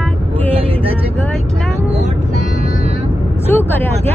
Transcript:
કેરીના ગોટલા. શું કર્યા?